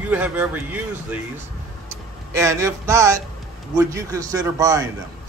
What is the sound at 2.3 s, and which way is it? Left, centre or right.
A man's voice, centre.